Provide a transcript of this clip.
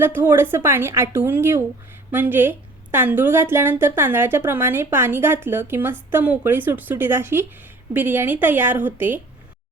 थोडंसं पाणी आटवून घेऊ, म्हणजे तांदूळ घातल्यानंतर तांदळाच्या प्रमाणे पाणी घातलं की मस्त मोकळी सुटसुटीत अशी बिर्याणी तयार होते.